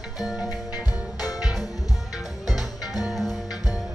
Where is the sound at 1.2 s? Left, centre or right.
Left.